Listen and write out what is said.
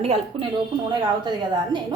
కలుపుకునే లోపు నూనె కాగుతుంది కదా అని నేను.